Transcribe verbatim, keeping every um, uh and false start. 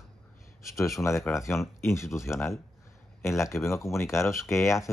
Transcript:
Esto es una declaración institucional en la que vengo a comunicaros que he aceptado.